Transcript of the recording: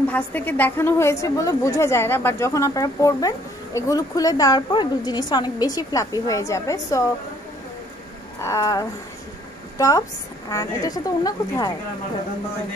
ভাঁজ থেকে দেখানো হয়েছে বলে বোঝা যায় না, বাট যখন আপনারা পরবেন এগুলো খুলে দেওয়ার পর এগুলো জিনিসটা অনেক বেশি ফ্লাপি হয়ে যাবে। So tops and এটার সাথে ওড়না কোথায়?